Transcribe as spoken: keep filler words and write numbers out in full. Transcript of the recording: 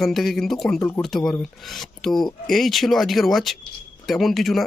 এখান থেকে কিন্তু কন্ট্রোল করতে পারবেন। তো এই ছিল আজকের ওয়াচ, তেমন কিছু না।